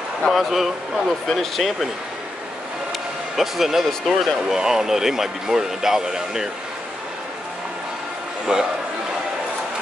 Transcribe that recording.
Might as well finish champing it. Plus, there's another store down. Well, I don't know. They might be more than $1 down there. But.